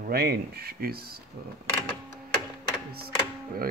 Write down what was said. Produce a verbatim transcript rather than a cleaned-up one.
Range is, uh, is very.